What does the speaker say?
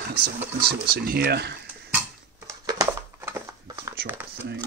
Let's have a look and see what's in here. Drop thing.